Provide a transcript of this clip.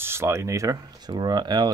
Slightly neater. So we'll write L.